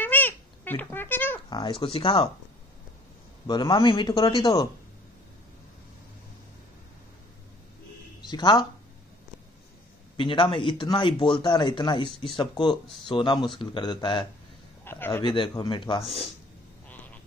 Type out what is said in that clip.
हाँ इसको सिखाओ, बोलो मामी मिठू को रोटी दो, सिखाओ। पिंजरा में इतना ही बोलता है ना, इतना इस सबको सोना मुश्किल कर देता है। अभी देखो मिठवा।